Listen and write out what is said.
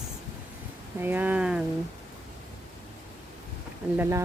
Ayan. Ang lalapad.